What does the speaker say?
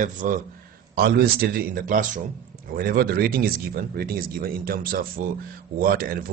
Have always stated in the classroom, whenever the rating is given in terms of watt and